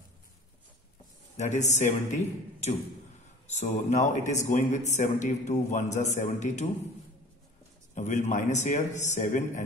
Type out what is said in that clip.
That is 72. So now it is going with 72 ones are 72. Now we'll minus here 7 and